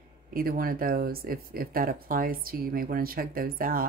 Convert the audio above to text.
Either one of those, if that applies to you, you may want to check those out.